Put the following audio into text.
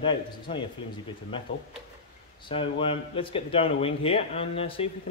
Out because it's only a flimsy bit of metal. So let's get the donor wing here and see if we can